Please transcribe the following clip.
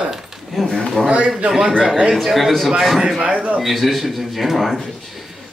Yeah, man. Buy Not even the ones that any record. It's good to like it, I buy support them either. musicians in general. I think.